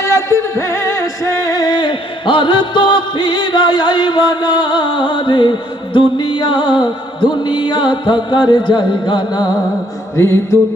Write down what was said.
একদিন ভেসে, আর তো ফিরাই আইবা না রে। দুনিয়া দুনিয়া থাকার জায়গা না রে।